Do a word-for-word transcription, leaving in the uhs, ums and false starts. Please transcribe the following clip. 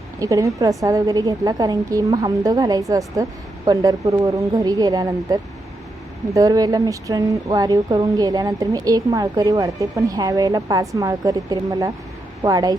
इकडे मी प्रसाद वगैरे घेतला, कारण की महामद घालायचं असतं पंढरपूरवरून घरी गेल्यानंतर. दरवेळेला मिस्टरां वारी करून गेल्यानंतर मी एक माळकरी वाढते, पण ह्या वेळेला पाच माळकरी तरी मला वाढायचे.